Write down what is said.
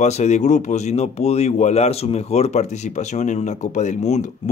Fase de grupos y no pudo igualar su mejor participación en una Copa del Mundo.